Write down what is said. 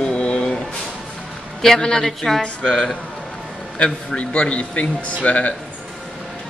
Do you have another try? Everybody thinks that.